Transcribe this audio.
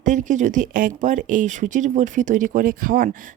তাদেরকে যদি একবার এই সুজির বরফি তৈরি করে খাওয়ান,